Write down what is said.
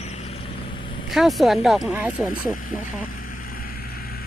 เข้าสวนดอกไม้สวนสุขนะคะ